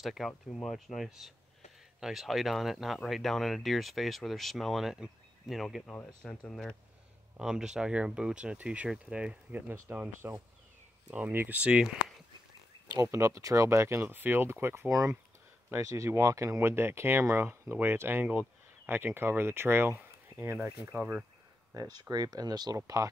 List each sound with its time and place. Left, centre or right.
0.0 s speech: centre
4.8 s speech: centre
6.2 s speech: centre
7.3 s speech: centre
9.5 s speech: right
11.1 s speech: right
13.0 s speech: right
14.0 s speech: right
15.7 s speech: right
16.5 s speech: right
18.2 s speech: right
18.9 s speech: right
20.9 s speech: right
22.7 s speech: right